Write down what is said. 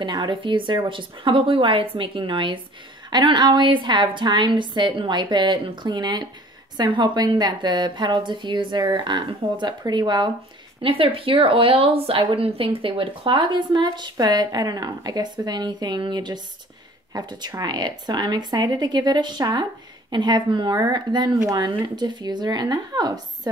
The Now diffuser, which is probably why it's making noise. I don't always have time to sit and wipe it and clean it, so I'm hoping that the Petal diffuser holds up pretty well. And if they're pure oils, I wouldn't think they would clog as much, but I don't know. I guess with anything, you just have to try it. So I'm excited to give it a shot and have more than one diffuser in the house.